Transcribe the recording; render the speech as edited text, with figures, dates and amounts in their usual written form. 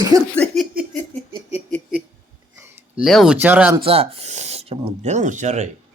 करते. लय हुशार आहे आमचा, लय हुशार आहे.